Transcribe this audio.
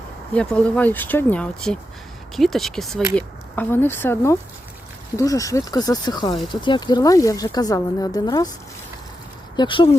Я поливаю щодня оці квіточки свої, а вони все одно дуже швидко засихають. От як в Ірландії, я вже казала не один раз, якщо в